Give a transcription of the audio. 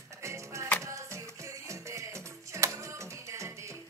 I bet you $5 he'll kill you dead. Chugga P90.